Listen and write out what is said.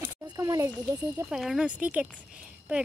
Como les dije, sí hay que pagar unos tickets, pero